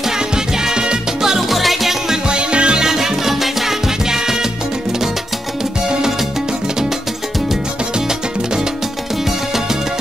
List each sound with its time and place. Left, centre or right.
0.7 s music: right
1.5 s music: centre
2.2 s music: right
2.8 s music: centre